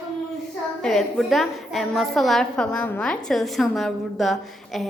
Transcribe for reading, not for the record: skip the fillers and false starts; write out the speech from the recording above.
Evet, burada masalar falan var. Çalışanlar burada.